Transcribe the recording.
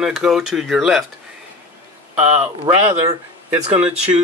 To go to your left. Rather, it's going to choose.